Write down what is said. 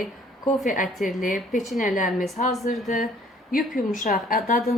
Kofe ətirli peçenyelərimiz hazırdır. Yup-yumuşaq, dadında.